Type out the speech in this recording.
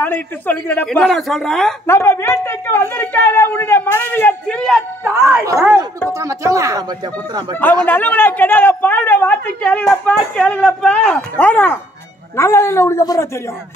ஆணையிட்டு சொல்கிறேன். என்னடா சொல்ற? நம்ம வீட்டுக்கு வந்திருக்காத உன்னுடைய மனைவிய சிறிய தாய். அவங்க நல்லவனா கிடையாதப்பா. வார்த்தை கேளுங்களப்பா, கேளுங்களப்பா. போடா, நல்ல இல்லை உனக்கு எப்படிடா தெரியும்?